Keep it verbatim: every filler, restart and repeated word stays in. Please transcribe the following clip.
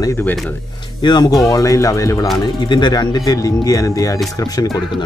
ഇത് വരുന്നത്. ഇത് നമുക്ക് ഓൺലൈനിൽ അവൈലബിൾ ആണ്. ഇതിന്റെ രണ്ടിന്റെ ലിങ്ക് ഞാൻ എന്ത് ചെയ്യുക, ഡിസ്ക്രിപ്ഷനിൽ കൊടുക്കുന്നുണ്ട്.